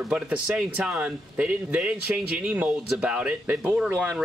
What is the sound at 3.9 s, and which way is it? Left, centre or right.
Speech, right.